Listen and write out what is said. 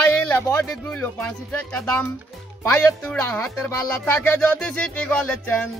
পাইলে বডি গুলো 5 টাকা দাম, পায়ে তুড়া হাতের বালা থাকে যদি সিটি গলে চেন।